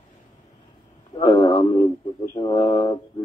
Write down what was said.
I'm a professional.